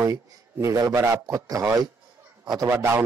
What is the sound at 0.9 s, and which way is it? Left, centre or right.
Speech, right.